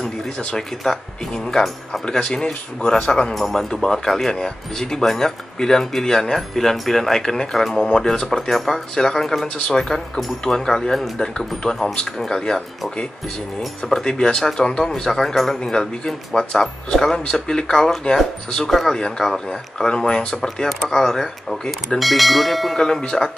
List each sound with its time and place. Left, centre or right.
0.6 s speech: centre
3.3 s speech: centre
3.7 s speech: centre
9.2 s speech: centre
9.7 s speech: centre
14.0 s speech: centre
22.8 s speech: centre